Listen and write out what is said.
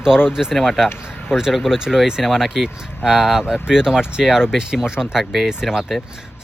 দরদ যে সিনেমাটা, পরিচালক বলেছিল এই সিনেমা নাকি প্রিয়তমার চেয়ে আরও বেশি ইমোশন থাকবে এই সিনেমাতে।